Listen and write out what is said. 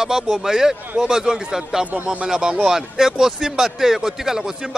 Baboma ye mpo bazongisa ntambo mama na bango wana. Ekosimba te, ekotikala kosimba.